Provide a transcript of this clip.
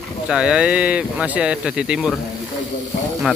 Cahaya masih ada di timur.